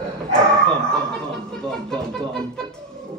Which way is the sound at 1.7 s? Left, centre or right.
Centre.